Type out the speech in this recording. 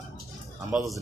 Ambazo.